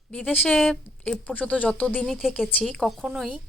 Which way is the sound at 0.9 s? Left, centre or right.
Left.